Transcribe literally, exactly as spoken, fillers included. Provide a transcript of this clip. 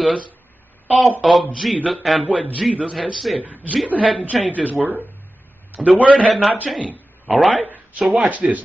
Off of Jesus and what Jesus has said. Jesus hadn't changed his word. The word had not changed. All right? So watch this.